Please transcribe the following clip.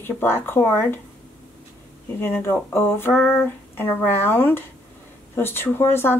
Your black cord, you're going to go over and around those two horizontal.